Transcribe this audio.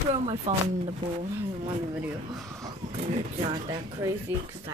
Throw my phone in the pool in one video. It's not that crazy because